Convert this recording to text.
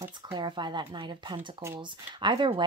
Let's clarify that Knight of Pentacles. Either way,